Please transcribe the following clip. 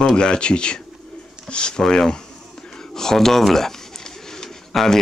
Wzbogacić swoją hodowlę. A